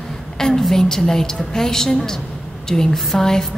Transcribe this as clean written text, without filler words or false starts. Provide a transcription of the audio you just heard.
And ventilate the patient, doing 5.